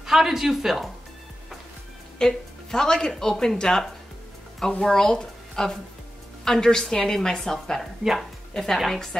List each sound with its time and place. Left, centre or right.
0.0 s speech: centre
2.1 s speech: centre
7.8 s speech: centre
8.2 s a woman's voice: centre